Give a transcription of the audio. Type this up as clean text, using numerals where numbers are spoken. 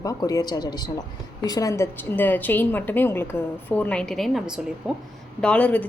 Courier charge அடிஷ்னலாக. யூஸ்வலாக இந்த செயின் மட்டுமே உங்களுக்கு 499 அப்படி சொல்லியிருப்போம். Dollar with.